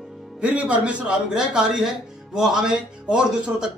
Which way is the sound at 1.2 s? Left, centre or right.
Centre.